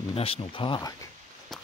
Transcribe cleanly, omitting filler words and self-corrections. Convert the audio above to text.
National Park.